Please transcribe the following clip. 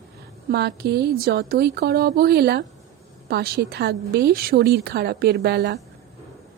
মাকে যতই করো অবহেলা, পাশে থাকবে শরীর খারাপের বেলা।